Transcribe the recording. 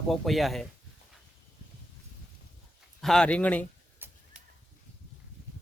Papaya છે, હા રીંગણી.